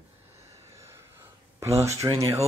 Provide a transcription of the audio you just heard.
Plastering it